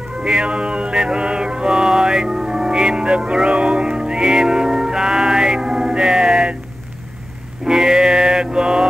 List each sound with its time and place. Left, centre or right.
0.2 s music: right
7.6 s music: centre